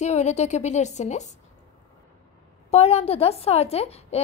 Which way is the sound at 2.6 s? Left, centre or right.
Centre.